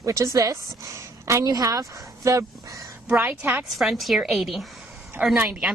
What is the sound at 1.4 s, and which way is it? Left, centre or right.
Speech, right.